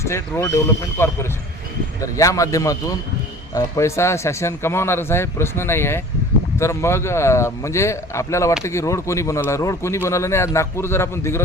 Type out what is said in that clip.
State road development corporation. तर या माध्यमातून पैसा शासन कमावणारच आहे, प्रश्न नाही आहे. तर मग म्हणजे आपल्याला वाटतं की रोड कोणी बनवला, रोड कोणी बनवला नाही. आज नागपूर जर आपण दिग्रस.